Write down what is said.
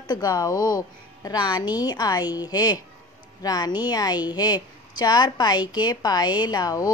गाओ, रानी आई है, रानी आई है। चारपाई के पाए लाओ।